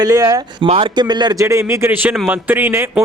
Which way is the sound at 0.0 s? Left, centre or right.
Right.